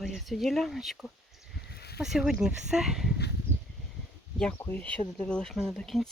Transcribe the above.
Я цю діляночку. На сьогодні все. Дякую, що додивились мене до кінця.